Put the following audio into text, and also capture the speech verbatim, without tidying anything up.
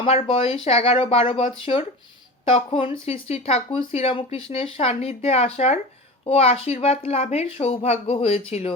আমার বয়স এগারো বারো বৎসর, তখন শ্রী শ্রী ঠাকুর শ্রীরামকৃষ্ণের সান্নিধ্যে আসার ও আশীর্বাদ লাভের সৌভাগ্য হয়েছিল।